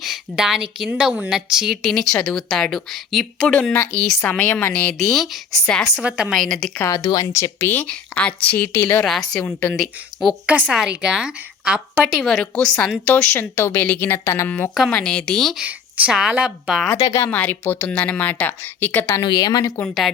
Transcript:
దాని కింద ఉన్న చీటిని చదువుతాడు. ఇప్పుడున్న ఈ సమయం అనేది శాశ్వతమైనది కాదు అని చెప్పి ఆ చీటీలో రాసి ఉంటుంది. ఒక్కసారిగా అప్పటి వరకు సంతోషంతో వెలిగిన తన ముఖం అనేది చాలా బాధగా మారిపోతుందన్నమాట. ఇక తను ఏమనుకుంటాడు?